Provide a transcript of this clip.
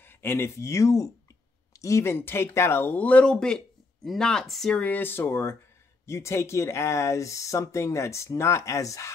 And if you even take that a little bit not serious, or you take it as something that's not as